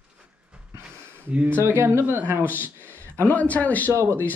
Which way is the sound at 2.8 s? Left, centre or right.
Left.